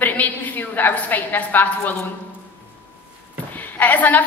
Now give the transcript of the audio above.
But it made me feel that I was fighting this battle alone. It is enough.